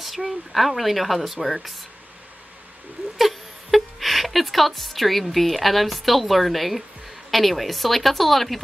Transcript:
Stream? I don't really know how this works. It's called StreamV, and I'm still learning. Anyways, so like that's a lot of people.